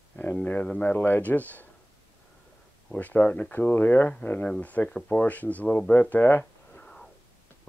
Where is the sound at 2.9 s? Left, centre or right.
Centre.